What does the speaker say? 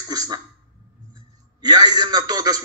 Iskusna. Ja idem na to da smo